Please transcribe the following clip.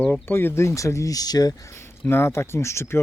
Pojedyncze liście na takim szczypiorze.